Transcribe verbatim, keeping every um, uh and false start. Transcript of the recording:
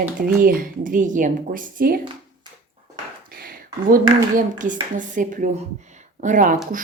Дві, дві ємкості. В одну ємкість насиплю ракушку.